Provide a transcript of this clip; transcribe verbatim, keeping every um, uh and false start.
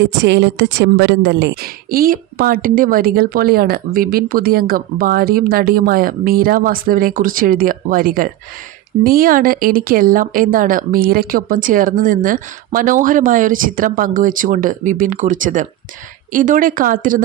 ചേലൊത്ത ചെമ്പരുന്തല്ലേ. ഈ പാട്ടിന്റെ വരികൾ പോലെയാണ് വിപിൻ പുതിയങ്കം ഭാര്യയും നടിയുമായ മീര വാസുദേവനെ കുറിച്ചെഴുതിയ വരികൾ. നീയാണ് എനിക്കെല്ലാം എന്നാണ് മീരയ്ക്കൊപ്പം ചേർന്ന് നിന്ന് മനോഹരമായൊരു ചിത്രം പങ്കുവെച്ചുകൊണ്ട് വിപിൻ കുറിച്ചത്. ഇതോടെ കാത്തിരുന്ന.